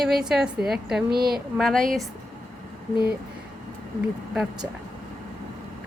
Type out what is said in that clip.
বেঁচে আছে, একটা মেয়ে মারা গেছে, মেয়ে বাচ্চা।